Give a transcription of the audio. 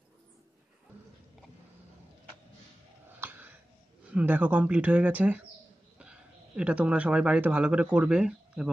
দেখো কমপ্লিট হয়ে গেছে। এটা তোমরা সবাই বাড়িতে ভালো করে করবে এবং।